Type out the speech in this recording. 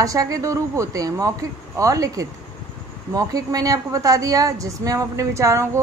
भाषा के दो रूप होते हैं, मौखिक और लिखित। मौखिक मैंने आपको बता दिया, जिसमें हम अपने विचारों को।